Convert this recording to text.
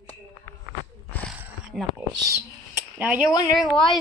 Knuckles. Now you're wondering why.